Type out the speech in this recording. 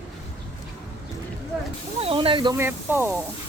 어머, 영훈아, 여기 너무 예뻐.